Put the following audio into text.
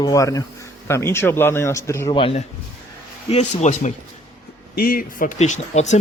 Пивоварню. Там інше обладнання наше дріжджувальне. І ось восьмий. І фактично оцим.